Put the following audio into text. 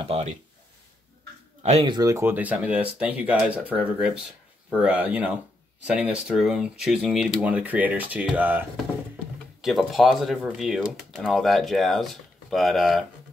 Body. I think it's really cool that they sent me this. Thank you guys at ForeverGrips for, you know, sending this through and choosing me to be one of the creators to give a positive review and all that jazz. But,